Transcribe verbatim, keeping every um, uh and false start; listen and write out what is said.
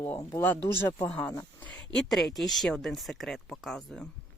Була дуже погана. І третє, ще один секрет показую.